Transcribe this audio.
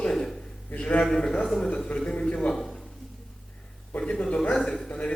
Між реальними газами та твердими тілами. Подібно до газів та на.